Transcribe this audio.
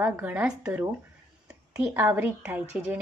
ઘણા સ્તરોથી આવરિત થાય છે, જેને.